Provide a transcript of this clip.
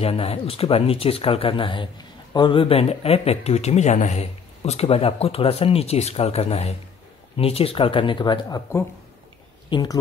जाना है। उसके बाद नीचे स्क्रॉल करना है और web and app activity में जाना है। उसके बाद आपको थोड़ा सा नीचे स्क्रॉल करना है। नीचे स्क्रॉल करने के बाद आपको इंक्लूड।